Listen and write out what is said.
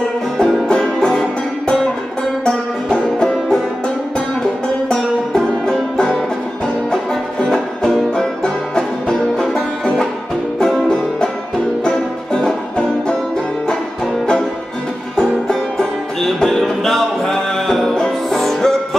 To build a doghouse.